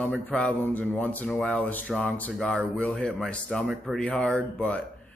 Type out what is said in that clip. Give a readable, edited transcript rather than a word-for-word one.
Stomach problems, and once in a while a strong cigar will hit my stomach pretty hard, but